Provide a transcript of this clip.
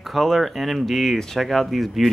Color NMDs, check out these beauties.